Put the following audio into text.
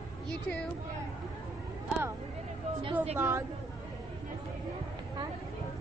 YouTube. Oh. School vlog. Huh?